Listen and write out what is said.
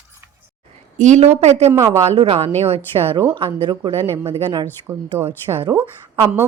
ఈ లోపైతే మా వాళ్ళు రానే వచ్చారు. అందరూ కూడా నెమ్మదిగా నడుచుకుంటూ వచ్చారు. అమ్మ.